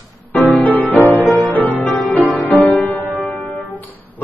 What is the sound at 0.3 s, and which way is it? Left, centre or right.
Music, left.